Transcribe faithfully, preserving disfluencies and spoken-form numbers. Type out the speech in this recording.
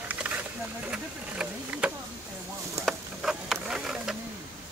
Now, there's a difference in needing something and wanting something. But there ain't no need.